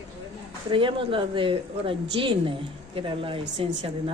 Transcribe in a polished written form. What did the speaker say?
Traíamos la de Orangine, que era la esencia de